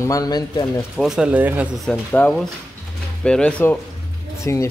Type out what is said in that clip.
Normalmente a mi esposa le deja sus centavos, pero eso significa.